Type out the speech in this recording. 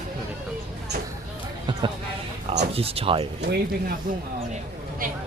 สวัสดีครับ พิชิตชัย เว้ยไปงับลุงเอาเนี่ย